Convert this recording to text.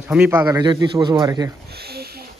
हम ही पागल हैं जो इतनी सुबह सुबह रखे।